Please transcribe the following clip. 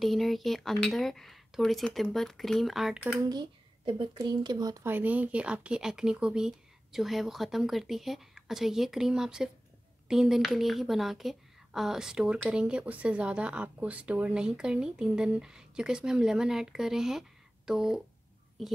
Container के अंदर थोड़ी सी तिब्बत क्रीम ऐड करूँगी। तिब्बत क्रीम के बहुत फ़ायदे हैं कि आपकी एक्ने को भी जो है वो ख़त्म करती है। अच्छा, ये क्रीम आप सिर्फ 3 दिन के लिए ही बना के स्टोर करेंगे, उससे ज़्यादा आपको स्टोर नहीं करनी 3 दिन, क्योंकि इसमें हम लेमन ऐड कर रहे हैं तो।